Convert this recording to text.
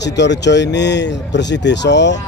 Sidorejo ini bersih desa.